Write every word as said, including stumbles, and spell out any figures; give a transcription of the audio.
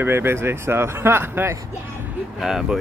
Very busy, so. um, but.